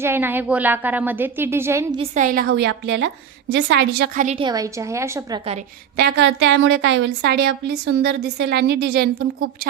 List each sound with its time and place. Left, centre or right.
0.0 s a woman's voice: centre
2.1 s a woman's voice: right; by 5.4 s centre
6.0 s a woman's voice: right